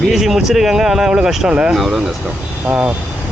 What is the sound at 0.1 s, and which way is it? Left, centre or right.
Speech, centre.